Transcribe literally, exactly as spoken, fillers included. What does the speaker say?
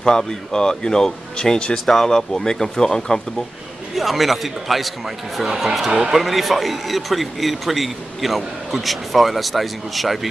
Probably, uh, you know, change his style up or make him feel uncomfortable? Yeah, I mean, I think the pace can make him feel uncomfortable. But I mean, he fight, he's a pretty, he's a pretty, you know, good fighter that stays in good shape. He